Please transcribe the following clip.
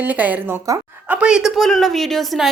കയറി നോക്കാം. അപ്പോൾ ഇതുപോലുള്ള വീഡിയോസിനായി.